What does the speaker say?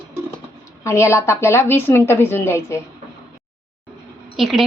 आणि याला आता आपल्याला 20 मिनटं भिजून द्यायचे. इकडे.